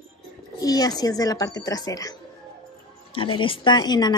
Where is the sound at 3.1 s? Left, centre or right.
Centre.